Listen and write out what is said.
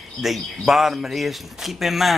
The bottom of this, keep in mind,